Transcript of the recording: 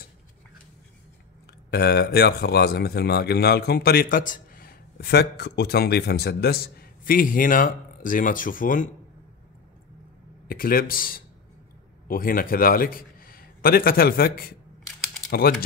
عيار خرازة مثل ما قلنا لكم. طريقة فك وتنظيف المسدس، فيه هنا زي ما تشوفون كليبس، وهنا كذلك. طريقة الفك نرجع.